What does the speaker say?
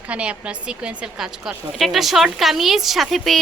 এখানে আপনার সিকোয়েন্সের কাজ করা। এটা একটা শর্ট কামিজ, সাথে পেয়ে।